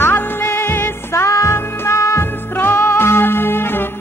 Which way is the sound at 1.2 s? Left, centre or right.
Left.